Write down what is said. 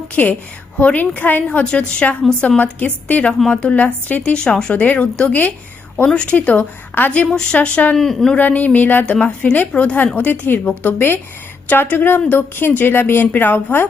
উপলক্ষে হরিণখাইন হজরত শাহ মুসাম্মদ কিস্তি রহমতুল্লাহ স্মৃতি সংসদের উদ্যোগে অনুষ্ঠিত আজিমুস শাসান নুরানি মিলাদ মাহফিলে প্রধান অতিথির বক্তব্যে চট্টগ্রাম দক্ষিণ জেলা বিএনপির আহ্বায়ক।